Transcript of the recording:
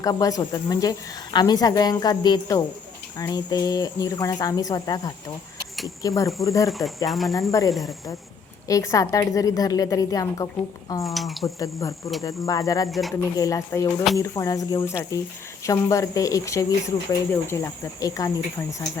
बस होतात. म्हणजे आम्ही सगळ्यांका देतो आणि ते निरफणस आम्ही स्वतः खातो. इतके भरपूर धरतात, त्या मनान बरे धरतात. एक 7-8 जरी धरले तरी ते आमकां खूप होतात, भरपूर होतात. बाजारात जर तुम्ही गेलास तर एवढं निरफणस घेऊसाठी 100 ते 120 रुपये देवचे लागतात एका निरफणसासाठी.